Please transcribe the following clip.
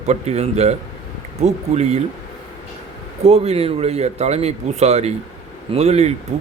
பட்டிருந்த பூக்குழியில் கோவிலினுடைய தலைமை பூசாரி முதலில்.